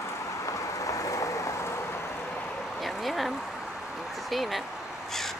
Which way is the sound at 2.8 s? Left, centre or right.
Centre.